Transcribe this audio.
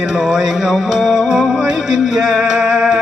ลอยเหงาหงอยวิญญา